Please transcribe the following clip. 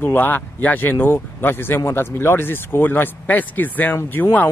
Lá e Agenor, nós fizemos uma das melhores escolhas, nós pesquisamos de um a